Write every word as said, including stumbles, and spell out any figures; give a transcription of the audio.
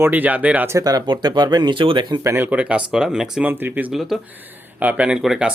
Body যাদের আছে তারা পড়তে পারবেন। নিচেও দেখেন প্যানেল করে কাজ করা, ম্যাক্সিমাম থ্রি পিসগুলো তো প্যানেল করে কাজ।